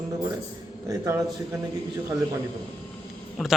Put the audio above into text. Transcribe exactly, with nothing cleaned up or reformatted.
করে, তাই তারা সেখানে গিয়ে কিছু খালে পানি পাবে।